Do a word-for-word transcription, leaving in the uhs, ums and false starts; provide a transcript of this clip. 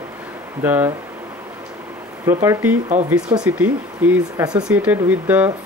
The property of viscosity is associated with the